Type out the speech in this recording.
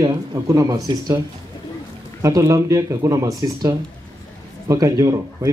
Hakuna masista, hata Lamdiak hakuna masista, mpaka Njoro. Kwa